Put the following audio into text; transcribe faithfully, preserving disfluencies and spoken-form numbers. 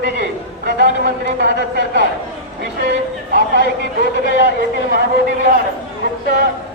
मोदीजी, प्रधानमंत्री, भारत सरकार. विषय असा आहे की बोधगया येथील महाबोधी विहार मुक्त.